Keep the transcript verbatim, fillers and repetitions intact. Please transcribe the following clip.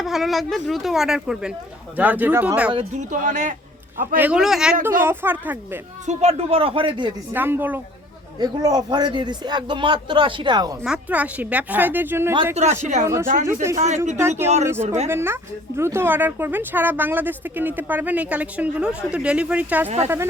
ভালো লাগবে দ্রুত অর্ডার করবেন। যার যেটা ভালো দ্রুত দাও। লাগে দ্রুত, মানে আপা কিন্তু এগুলো একদম অফার থাকবে। সুপার ডুপার অফারে দিয়ে দিছি। দাম বলো। এগুলো অফারে দিয়ে দিছি একদম মাত্র আশি টাকা গজ। মাত্র আশি। ব্যবসায়ীদের জন্য এটা একটা মাত্র আশি টাকা গজ। যারা সুবর্ণ সুযোগ, এই নিতে চায় একটু দ্রুত সুযোগটা কেউ মিস order করবেন। করবেন না, দ্রুত অর্ডার করবেন। সারা বাংলাদেশ থেকে নিতে পারবেন এই কালেকশনগুলো, শুধু ডেলিভারি চার্জ পাঠাবেন।